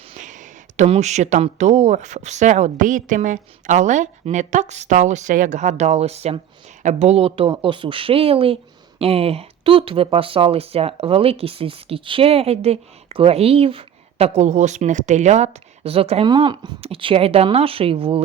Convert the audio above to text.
Тому що там торф, все родитиме, але не так сталося, як гадалося. Болото осушили, тут випасалися великі сільські череди, корів та колгоспних телят. Зокрема, череда нашої вулиці.